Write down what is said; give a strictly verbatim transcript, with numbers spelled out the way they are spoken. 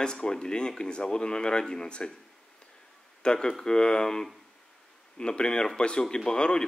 Майского отделения конезавода номер одиннадцать. Так как, например, в поселке Богородица.